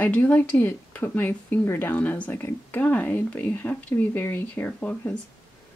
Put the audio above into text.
I do like to put my finger down as like a guide, but you have to be very careful because